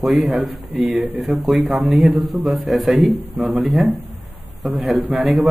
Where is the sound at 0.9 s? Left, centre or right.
Right.